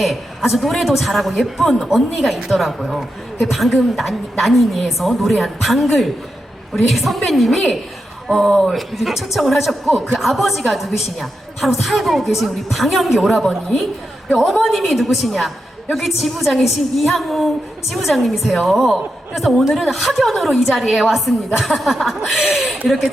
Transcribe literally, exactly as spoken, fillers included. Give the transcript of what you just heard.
아주 노래도 잘하고 예쁜 언니가 있더라고요. 그 방금 난, 난인이에서 노래한 방글 우리 선배님이 어, 이렇게 초청을 하셨고, 그 아버지가 누구시냐? 바로 사회 보고 계신 우리 방영기 오라버니. 그리고 어머님이 누구시냐? 여기 지부장이신 이향우 지부장님이세요. 그래서 오늘은 학연으로 이 자리에 왔습니다. 이렇게.